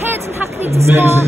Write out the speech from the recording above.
Head and Hackney to Spa.